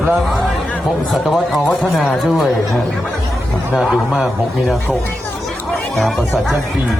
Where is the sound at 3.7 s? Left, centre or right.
Centre.